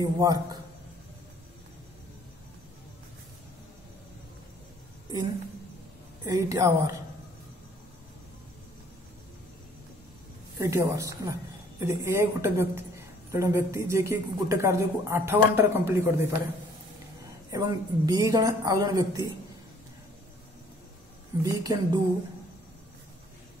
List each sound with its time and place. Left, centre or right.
0.0 s a woman's voice: centre
6.2 s a woman's voice: centre
10.6 s a woman's voice: centre
17.5 s a woman's voice: centre
21.4 s a woman's voice: centre